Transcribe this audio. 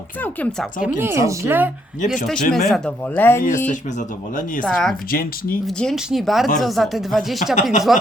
Całkiem, całkiem. Całkiem, Nie jest źle. Nie Jesteśmy psioczymy. zadowoleni. My jesteśmy zadowoleni, jesteśmy wdzięczni. Wdzięczni bardzo za te 25 zł.